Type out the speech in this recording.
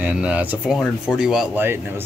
And it's a 440 watt light, and it was